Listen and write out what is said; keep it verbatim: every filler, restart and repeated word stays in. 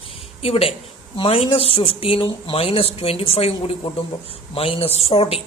ഇവിടെ minus ഫിഫ്റ്റീനും minus twenty ഫൈവും കൂടി കൂട്ടുമ്പോൾ മൈനസ് ഫോർട്ടി.